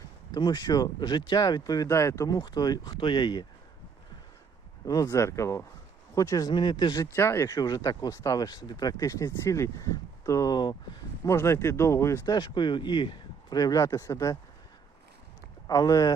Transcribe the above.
Тому що життя відповідає тому, хто я є. Воно дзеркало. Хочеш змінити життя, якщо вже так ставиш собі практичні цілі, то можна йти довгою стежкою і проявляти себе. Але